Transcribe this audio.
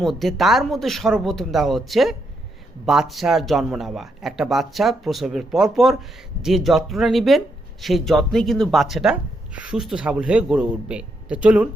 তার মধ্যে সর্বপ্রথম দেওয়া হচ্ছে বাচ্চার জন্ম নেওয়া। একটা বাচ্চা প্রসবের পরপর যে যত্নটা নেবেন সেই যত্নেই কিন্তু বাচ্চাটা সুস্থ সবল হয়ে গড়ে উঠবে। তো চলুন।